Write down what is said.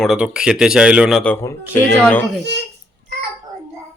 ওরা তো খেতে চাইলো না তখন, সেই জন্য। খেয়েছে, অল্প খেয়েছে।